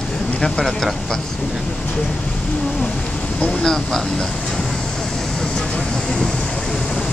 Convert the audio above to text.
Mira para atrás, Paz. Una banda.